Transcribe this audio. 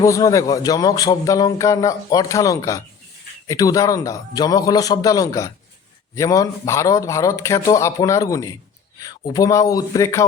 প্রশ্ন দেখো, যমক শব্দালঙ্কার না অর্থালঙ্কার? একটি উদাহরণ দাও। যমক হলো শব্দালঙ্কার, যেমন ভারত ভারত খ্যাত আপনার গুণে। উপমা ও উৎপ্রেক্ষা।